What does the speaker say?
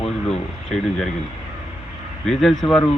Proposal చేయడం జరిగింది. Regency వారు.